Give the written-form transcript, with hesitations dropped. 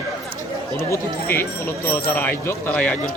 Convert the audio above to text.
অনুভূতি থেকেই মূলত যারা আয়োজক তারা এই আয়োজন।